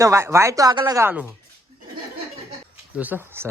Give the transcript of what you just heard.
White તો આગળ લગાવવાનું દોસ્તો.